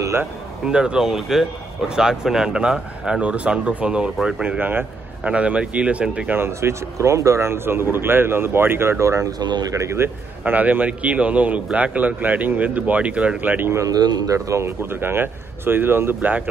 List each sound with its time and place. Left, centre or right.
0.7 s speech: centre
4.5 s speech: right
5.2 s a man's voice: centre
6.3 s speech: right
10.4 s a man's voice: right
13.8 s speech: right